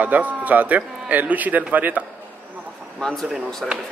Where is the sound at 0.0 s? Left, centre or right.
Right.